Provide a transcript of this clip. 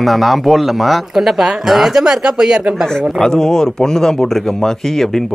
நான் போடலமா. கொண்டப்பா, அது நிஜமா இருக்கா பொய்யா இருக்கான்னு பாக்குறேன். அதுவும் ஒரு பொண்ணு தான் போட்டிருக்கு, மகி அப்படின்னு.